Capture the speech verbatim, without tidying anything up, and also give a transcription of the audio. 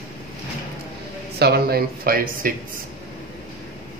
Seven nine five six.